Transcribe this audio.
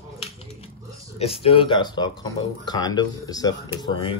It still got stock combo, kind of, except for the frame.